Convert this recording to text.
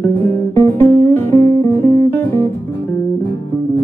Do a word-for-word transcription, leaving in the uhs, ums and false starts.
(no speech)